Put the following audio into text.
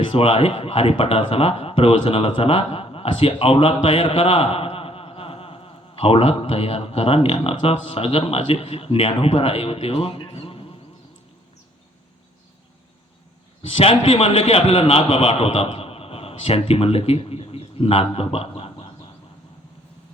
सोहळा आहे, हरिपाठाला चला, प्रवचनाला चला, अशी अवलाद तयार करा, अवलाद तयार करा. ज्ञानाचा सागर माझे ज्ञानोबाराय होते हो. शांती म्हणलं की आपल्याला नाथ बाबा आठवतात. शांती म्हणलं की नाथ बाबा.